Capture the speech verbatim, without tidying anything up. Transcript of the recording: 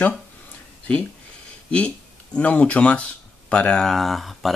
¿Sí? Y no mucho más para, para